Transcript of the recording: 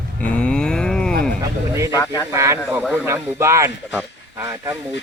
อืม ครับวันนี้ในทีมงานของผู้นำหมู่บ้าน ครับ ทั้งหมู่